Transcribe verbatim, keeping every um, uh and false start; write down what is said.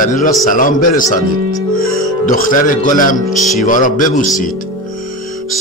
را سلام برسانید. دختر گلم شیوا را ببوسید.